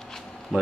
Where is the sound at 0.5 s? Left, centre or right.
Right.